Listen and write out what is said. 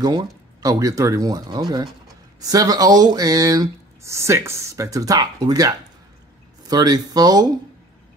Going. Oh, we get 31. Okay. 7, 0, and 6. Back to the top. What we got? 34.